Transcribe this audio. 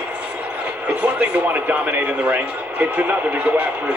It's one thing to want to dominate in the ring. It's another to go after his